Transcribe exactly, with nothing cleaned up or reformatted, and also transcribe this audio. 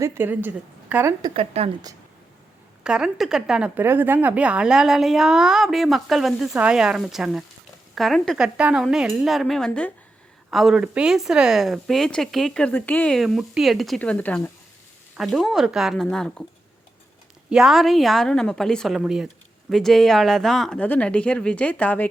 தெரிஞ்சுது. Current கட்டானுச்சு. Current கட்டான பிறகு தாங்க அப்படியே அல அலையாக அப்படியே மக்கள் வந்து சாய ஆரம்பித்தாங்க. கரண்ட்டு கட்டான உடனே எல்லாருமே வந்து அவரோட பேசுகிற பேச்சை கேட்குறதுக்கே முட்டி அடிச்சிட்டு வந்துட்டாங்க. அதுவும் ஒரு காரணம் தான் இருக்கும். யாரையும் யாரும் நம்ம பழி சொல்ல முடியாது. விஜயால் தான், அதாவது நடிகர் விஜய் தாவே.